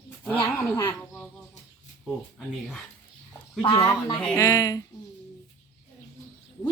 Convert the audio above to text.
มีหยังอันนี้ฮะ โอ้ อันนี้ก็คือสิฮ้อนแฮง เออ